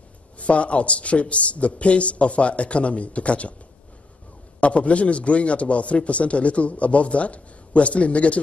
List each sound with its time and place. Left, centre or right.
0.4 s a man's voice: left
4.6 s a man's voice: left